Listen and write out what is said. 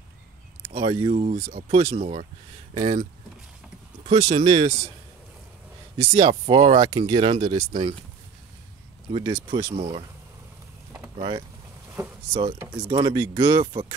or use a push mower. And pushing this, you see how far I can get under this thing with this push mower, right? So it's going to be good for